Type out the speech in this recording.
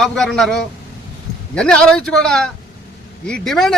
బాబు గారు ఉన్నారు. ఇవన్నీ ఆలోచించి కూడా ఈ డిమాండ్.